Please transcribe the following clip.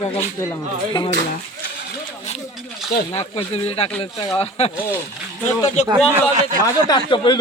नागपंचमी टाकलं तर. माझं टाकतो पहिलं.